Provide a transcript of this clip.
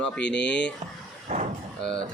ว่าปีนี้